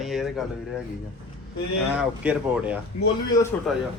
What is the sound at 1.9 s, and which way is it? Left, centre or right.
A man's voice, centre.